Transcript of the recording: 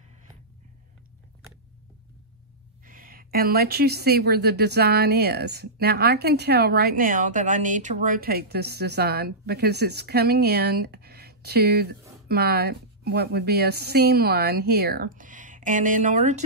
And let you see where the design is. Now I can tell right now that I need to rotate this design because it's coming in to my what would be a seam line here. And in order to